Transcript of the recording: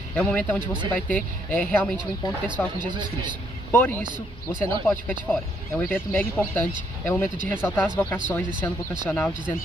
É um momento onde você vai ter realmente um encontro pessoal com Jesus Cristo. Por isso, você não pode ficar de fora. É um evento mega importante, é um momento de ressaltar as vocações esse ano vocacional, dizendo